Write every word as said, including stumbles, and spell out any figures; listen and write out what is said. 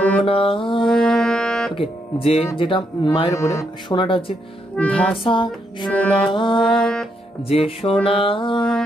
সোনা, ওকে, যে যেটা মায়ের উপরে, সোনাটা হচ্ছে ধাসা সোনা, যে সোনা।